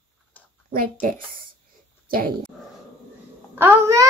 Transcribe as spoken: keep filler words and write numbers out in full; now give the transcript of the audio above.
Like this. Yeah. All right.